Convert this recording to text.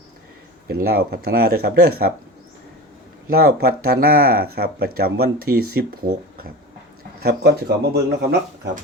เป็นลาวพัฒนาเด้อครับเด้อครับ ลาวพัฒนาครับประจำวันที่ 16 ครับ ครับก่อนจะเข้ามาเบิ่งเนาะครับเนาะครับ